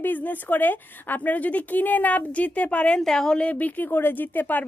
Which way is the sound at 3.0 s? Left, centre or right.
Centre.